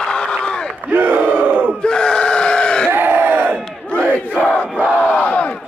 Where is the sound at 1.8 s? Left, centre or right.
Centre.